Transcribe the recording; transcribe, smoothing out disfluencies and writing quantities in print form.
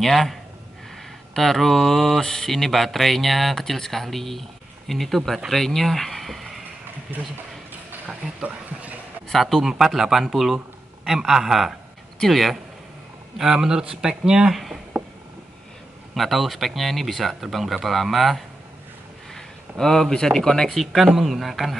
Ya. Terus ini baterainya kecil sekali. Ini tuh baterainya 1480 mAh. Kecil ya. Menurut speknya, nggak tahu speknya ini bisa terbang berapa lama. Bisa dikoneksikan menggunakan.